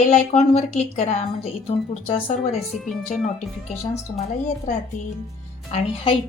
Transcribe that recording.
Bell आयकॉनवर click करा, म्हणजे इथून पुढच्या सर्व रेसिपींचे नोटिफिकेशन्स तुम्हाला येत राहतील. आणि हाईप.